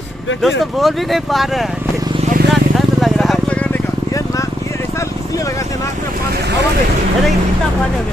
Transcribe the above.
दोस्तों बोल भी नहीं पा रहे हैं, अपना ठंड लग रहा है। लगाने का ये ना, ये ऐसा इसलिए लगाते हैं नाक में पानी हवा नहीं। अरे कितना पानी।